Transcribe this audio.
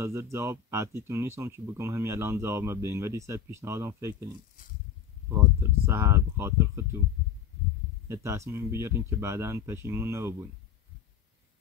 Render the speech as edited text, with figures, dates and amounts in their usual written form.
منتظر جواب قطعیتون نیستم که بگم همین الان جواب بدین، ولی سر پیشنهادم فکر کنین. به خاطر سحر، به خاطر خودتون یه تصمیم بگیرین که بعداً پشیمون نبوین.